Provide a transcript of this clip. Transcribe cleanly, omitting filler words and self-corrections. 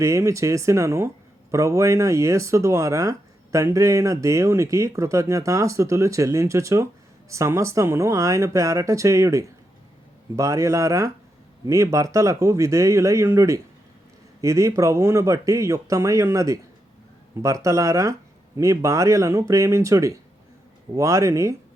మీరేమి చేసినను ప్రభువైన యేసు ద్వారా తండ్రి అయిన దేవునికి కృతజ్ఞతాస్తుతులు చెల్లించుచు సమస్తమును ఆయన పేరట చేయుడి. భార్యలారా, మీ భర్తలకు విధేయులై యుండుడి. ఇది ప్రభువును బట్టి యుక్తమై ఉన్నది. భర్తలారా, మీ భార్యలను ప్రేమించుడి. వారిని.